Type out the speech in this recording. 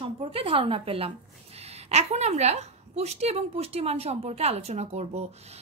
সম্পর্কে ধারণা পেলাম। এখন আমরা পুষ্টি এবং পুষ্টিমান সম্পর্কে আলোচনা করব।